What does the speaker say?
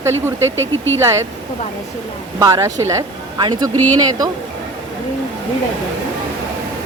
कली कुर्ते ते कितीला आहेत? तो 1200ला आहे. 1200ला आहेत. आणि जो ग्रीन आहे तो? ग्रीन 1500.